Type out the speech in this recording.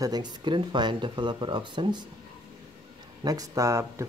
Settings screen, find developer options. Next, tap.